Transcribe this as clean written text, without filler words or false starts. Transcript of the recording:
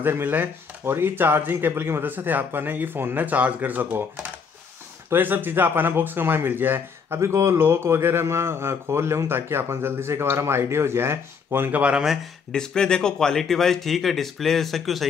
मिले है और इस चार्जिंग केबल की मदद से आपने ये फोन ने चार्ज कर सको। तो ये सब चीज़ें आपने बॉक्स के में मिल जाए। अभी को लॉक वगैरह मैं खोल लूँ ताकि अपन जल्दी से के बारे में आइडिया हो जाए फोन के बारे में। डिस्प्ले देखो क्वालिटी वाइज ठीक है, डिस्प्ले सब क्यों सही।